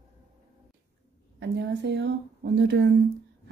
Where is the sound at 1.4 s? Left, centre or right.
Right.